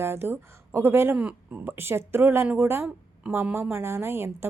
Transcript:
కాదు. ఒకవేళ శత్రువులను కూడా మా అమ్మ మా నాన్న ఎంత.